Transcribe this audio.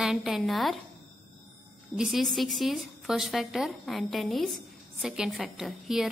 And 10 are, this is 6 is first factor and 10 is second factor. Here.